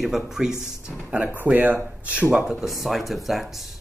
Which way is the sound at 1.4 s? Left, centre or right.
Right.